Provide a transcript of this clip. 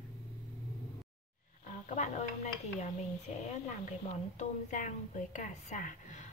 Các bạn ơi, hôm nay thì mình sẽ làm cái món tôm rang với cả sả.